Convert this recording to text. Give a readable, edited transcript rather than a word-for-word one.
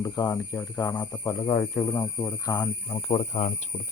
കാണിക്കുക. അവർ കാണാത്ത പല കാഴ്ചകളും നമുക്കിവിടെ കാണിച്ചു കൊടുക്കാം.